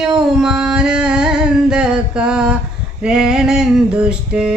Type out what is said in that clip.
ഉമാനന്ദ കാരണൻ ദുഷ്ട.